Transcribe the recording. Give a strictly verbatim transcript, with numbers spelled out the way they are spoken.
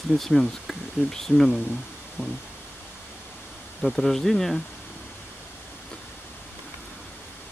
Семеновская, Семеновна. Вон. Дата рождения.